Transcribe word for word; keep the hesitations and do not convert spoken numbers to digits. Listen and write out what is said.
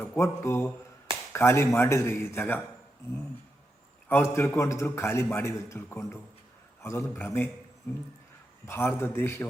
ಕೊಟ್ಟು ಖಾಲಿ ಮಾಡಿದ್ರು ಈ ಜಾಗ. ಅವ್ರು ತಿಳ್ಕೊಂಡಿದ್ರು ಖಾಲಿ ಮಾಡಿದ್ರು ತಿಳ್ಕೊಂಡು, ಅದೊಂದು ಭ್ರಮೆ. ಭಾರತ ದೇಶ.